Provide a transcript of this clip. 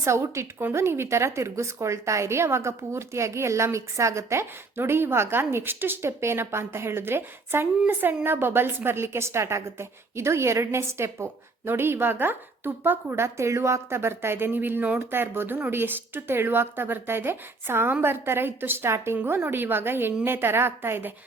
ಸೌಟ್ ಇಟ್ಕೊಂಡು ನೀವು ಈ ಥರ ತಿರ್ಗಿಸ್ಕೊಳ್ತಾ ಇರಿ, ಅವಾಗ ಪೂರ್ತಿಯಾಗಿ ಎಲ್ಲ ಮಿಕ್ಸ್ ಆಗುತ್ತೆ. ನೋಡಿ, ಇವಾಗ ನೆಕ್ಸ್ಟ್ ಸ್ಟೆಪ್ ಏನಪ್ಪ ಅಂತ ಹೇಳಿದ್ರೆ ಸಣ್ಣ ಸಣ್ಣ ಬಬಲ್ಸ್ ಬರಲಿಕ್ಕೆ ಸ್ಟಾರ್ಟ್ ಆಗುತ್ತೆ. ಇದು ಎರಡನೇ ಸ್ಟೆಪ್ಪು. ನೋಡಿ, ಇವಾಗ ತುಪ್ಪ ಕೂಡ ತೆಳುವಾಗ್ತಾ ಬರ್ತಾ ಇದೆ. ನೀವು ಇಲ್ಲಿ ನೋಡ್ತಾ ಇರ್ಬೋದು. ನೋಡಿ, ಎಷ್ಟು ತೆಳುವಾಗ್ತಾ ಬರ್ತಾ ಇದೆ. ಸಾಂಬಾರ್ ಥರ ಇತ್ತು ಸ್ಟಾರ್ಟಿಂಗು, ನೋಡಿ ಇವಾಗ ಎಣ್ಣೆ ಥರ ಆಗ್ತಾ ಇದೆ.